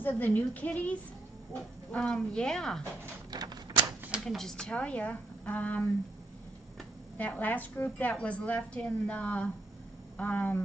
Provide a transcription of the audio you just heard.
Of the new kitties? Yeah. I can just tell you, that last group that was left in the